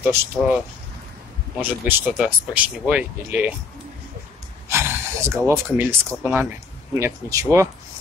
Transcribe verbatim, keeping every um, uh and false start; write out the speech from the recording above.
То, что может быть что-то с поршневой или с головками, или с клапанами. Нет ничего.